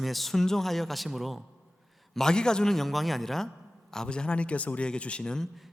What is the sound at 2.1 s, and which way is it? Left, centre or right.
A man's voice, centre.